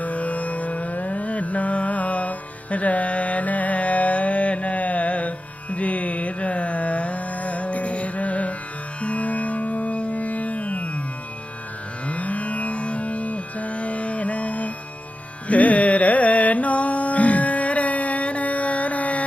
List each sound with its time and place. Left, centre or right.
0.0 s music: left
12.1 s music: left
15.4 s carnatic music: left